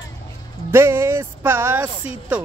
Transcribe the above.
Despacito.